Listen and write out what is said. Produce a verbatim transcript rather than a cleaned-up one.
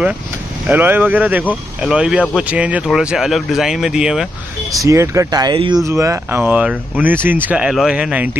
Alloy वगैरह देखो, alloy भी आपको चेंज है, थोड़े से अलग डिज़ाइन में दिए हुए हैं। सी एट का टायर यूज़ हुआ है और उन्नीस इंच का एलॉय है, नाइन्टी।